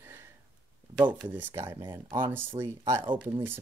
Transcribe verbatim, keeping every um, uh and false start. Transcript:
Vote for this guy, man. Honestly, I openly support.